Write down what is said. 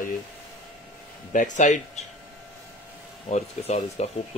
ये back side और इसके साथ इसका खूबसूरत।